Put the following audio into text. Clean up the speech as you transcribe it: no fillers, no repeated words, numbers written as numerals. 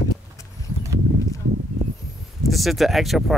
This is the actual part.